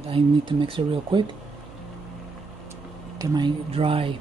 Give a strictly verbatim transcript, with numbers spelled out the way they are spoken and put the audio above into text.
I need to mix it real quick. Get my dry.